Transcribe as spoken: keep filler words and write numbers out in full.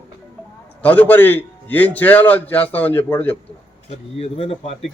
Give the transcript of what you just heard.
తదుపరి ఏం చేయాలో అది చేస్తామని చెప్పి కూడా చెప్తున్నాం. సార్, ఈ విధమైన పార్టీ.